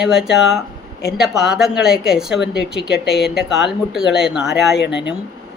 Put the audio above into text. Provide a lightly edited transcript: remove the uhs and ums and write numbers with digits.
എന്റെ പാദങ്ങളെ കേശവൻ രക്ഷിക്കട്ടെ, എന്റെ കാൽമുട്ടുകളെ നാരായണനും.